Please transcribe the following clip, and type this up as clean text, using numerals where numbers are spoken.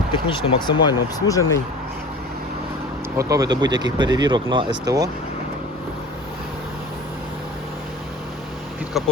Технічно максимально обслужений. Готовий до будь-яких перевірок на СТО. Під капотом.